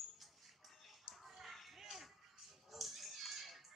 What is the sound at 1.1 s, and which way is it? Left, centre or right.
Music, centre.